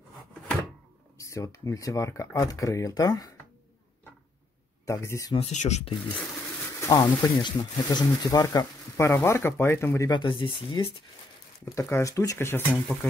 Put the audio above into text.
Все, мультиварка открыта. Так, здесь у нас еще что-то есть. А, ну конечно, это же мультиварка, пароварка, поэтому, ребята, здесь есть вот такая штучка. Сейчас я вам покажу.